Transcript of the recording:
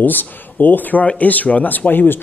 All throughout Israel, and that's why he was